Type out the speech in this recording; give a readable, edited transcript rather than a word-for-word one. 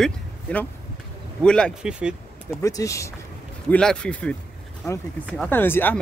You know, we like free food. The British, we like free food. I don't think you can see. I can't even see Ahmed.